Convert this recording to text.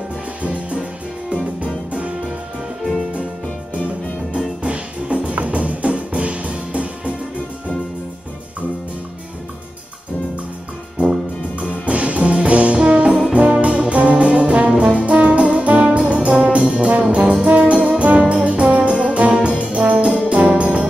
(no speech)